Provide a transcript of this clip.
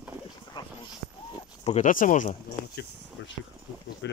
Покататься можно? Покататься можно? Да, на тех больших.